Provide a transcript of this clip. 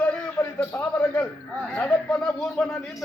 அறிவு பறித்த தாவரங்கள் நடப்பன ஊர்வன நீந்த.